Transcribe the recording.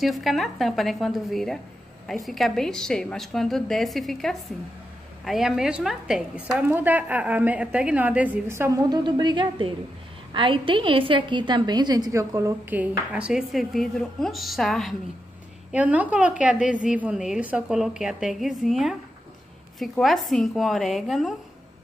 Fica na tampa, né? Quando vira, aí fica bem cheio, mas quando desce fica assim. Aí a mesma tag, só muda a tag não, adesivo, só muda o do brigadeiro. Aí tem esse aqui também, gente, que eu coloquei. Achei esse vidro um charme. Eu não coloquei adesivo nele, só coloquei a tagzinha. Ficou assim, com orégano.